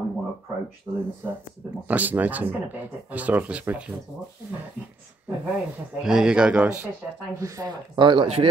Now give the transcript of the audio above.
We want to approach the lunar surface a bit more Fascinating, That's going to be a historically speaking. To watch, isn't it? Very interesting. There you go, guys. Fisher, thank you so much. All right, like this video.